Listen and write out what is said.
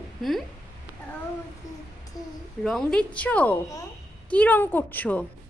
হুম, রং দিচ্ছ? কি রং করছো?